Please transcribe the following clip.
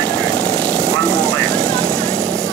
One more left.